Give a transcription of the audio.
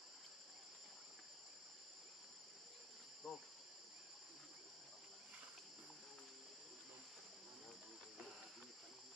(no speech)